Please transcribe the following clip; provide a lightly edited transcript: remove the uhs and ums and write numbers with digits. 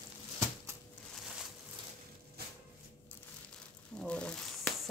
और।